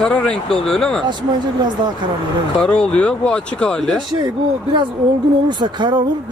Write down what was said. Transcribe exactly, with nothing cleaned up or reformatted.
Kara renkli oluyor öyle mi? Açmayınca biraz daha kararıyor. Evet. Kara oluyor. Bu açık hali. Bir de şey, bu biraz olgun olursa kara olur.